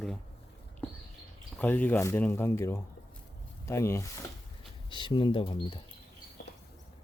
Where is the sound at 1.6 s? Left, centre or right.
Centre.